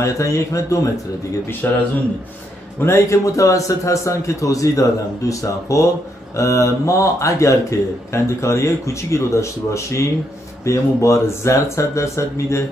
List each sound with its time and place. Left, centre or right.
0.0 s speech: left
1.6 s speech: centre
2.8 s speech: left